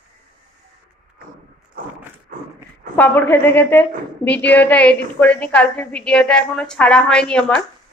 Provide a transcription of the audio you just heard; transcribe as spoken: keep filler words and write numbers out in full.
পাঁপড় খেতে খেতে ভিডিওটা এডিট করে দিই, কালকের ভিডিওটা এখনো ছাড়া হয়নি আমার।